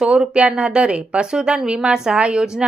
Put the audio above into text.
100 રૂપિયાના દરે પશુધન વીમા સહાય યોજના.